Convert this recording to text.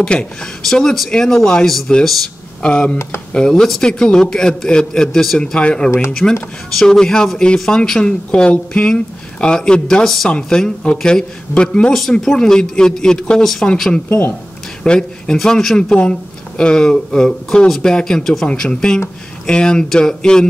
Okay, so let's analyze this. Let's take a look at this entire arrangement. So we have a function called ping. It does something, okay, but most importantly, it calls function pong, right? And function pong calls back into function ping, and in